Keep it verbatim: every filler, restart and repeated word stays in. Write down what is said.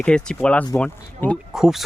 দেখে এসেছি পলাশ বন, কিন্তু খুব।